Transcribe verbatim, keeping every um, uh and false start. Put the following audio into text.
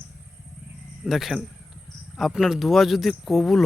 দেখেন, আপনার দোয়া যদি কবুল।